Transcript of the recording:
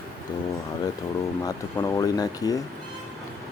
તો હવે થોડું માથું પણ ઓળી નાખીએ.